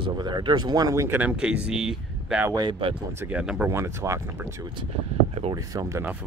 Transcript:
Over there. There's one Winkin MKZ that way, but once again, number one, it's locked. Number two, I've already filmed enough of